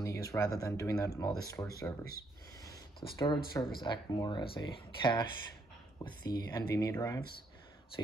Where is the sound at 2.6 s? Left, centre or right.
Centre.